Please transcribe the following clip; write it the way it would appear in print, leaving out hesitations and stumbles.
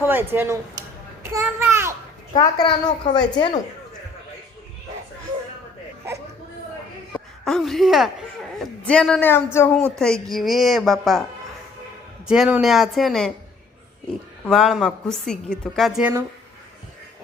ખવાય જેનું? કાકરા નો ખવાય જેનું. આમ રે જેનું ને આમ જો હું થઈ ગયું એ બાપા. જેનું ને આ છે ને ઈ વાળમાં ઘૂસી ગયું હતું કા જેનું?